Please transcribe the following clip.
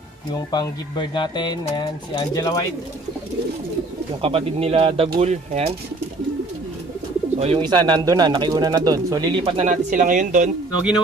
Yung pang gift bird natin, ayan, si Angela White. Yung kapatid nila Dagul, ayan. So yung isa nando na, nakiuna na doon. So lilipat na natin sila ngayon doon. So ginawa